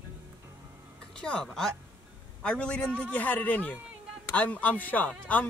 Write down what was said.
Good job. I really didn't think you had it in you. I'm shocked.